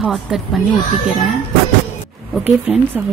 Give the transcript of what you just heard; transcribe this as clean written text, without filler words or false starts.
Heart cut பண்ணி ஒட்டிக்கிறேன். Okay friends,